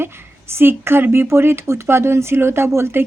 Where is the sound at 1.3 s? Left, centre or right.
Right.